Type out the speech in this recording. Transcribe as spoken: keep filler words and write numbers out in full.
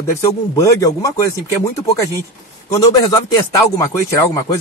Deve ser algum bug, alguma coisa assim, porque é muito pouca gente. Quando o Uber resolve testar alguma coisa, tirar alguma coisa,